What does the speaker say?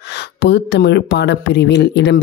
பொதுத்தமிழ் பாடப்பிரிவில் இடம்.